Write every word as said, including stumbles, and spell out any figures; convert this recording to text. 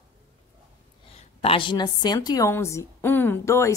Página cento e onze. Um, dois,